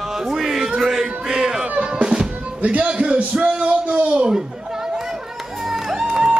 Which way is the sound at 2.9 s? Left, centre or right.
Right.